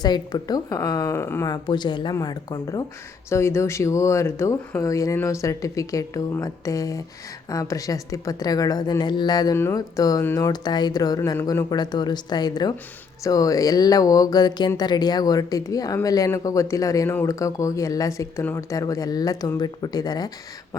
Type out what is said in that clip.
ಇಟ್ಬಿಟ್ಟು ಪೂಜೆ ಎಲ್ಲ ಮಾಡಿಕೊಂಡ್ರು. ಸೊ ಇದು ಶಿವು ಅವ್ರದ್ದು ಏನೇನೋ ಸರ್ಟಿಫಿಕೇಟು ಮತ್ತು ಪ್ರಶಸ್ತಿ ಪತ್ರಗಳು ಅದನ್ನೆಲ್ಲದನ್ನು ನೋಡ್ತಾಯಿದ್ರು ಅವರು, ನನಗೂ ಕೂಡ ತೋರಿಸ್ತಾಯಿದ್ರು. ಸೊ ಎಲ್ಲ ಹೋಗೋದಕ್ಕೆ ಅಂತ ರೆಡಿಯಾಗಿ ಹೊರಟಿದ್ವಿ. ಆಮೇಲೆ ಏನಕ್ಕೋ ಗೊತ್ತಿಲ್ಲ, ಅವ್ರು ಏನೋ ಹುಡ್ಕೋಕೆ ಹೋಗಿ ಎಲ್ಲ ಸಿಕ್ತು. ನೋಡ್ತಾ ಇರ್ಬೋದು, ಎಲ್ಲ ತುಂಬಿಟ್ಬಿಟ್ಟಿದ್ದಾರೆ.